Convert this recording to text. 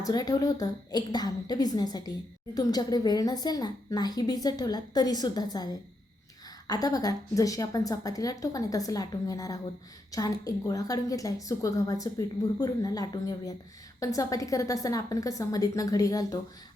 बाजूला ठेवलं होतं एक 10 मिनटं भिजण्यासाठी. तुमच्याकडे वेळ नसेल ना, नाही भिजत ठेवला तरीसुद्धा चालेल. आता बघा, जशी आपण चपाती लाटतो का नाही तसं लाटून घेणार आहोत. छान एक गोळा काढून घेतला आहे. सुकं गव्हाचं पीठ भुरभुरून ना लाटून घेऊयात. पण चपाती करत असताना आपण कसं मधीतनं घडी घालतो.